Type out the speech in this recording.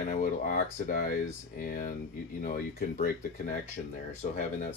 Will oxidize, and you know, you can break the connection there. So having that